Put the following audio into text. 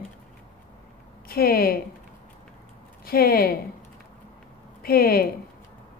K, Ç, P.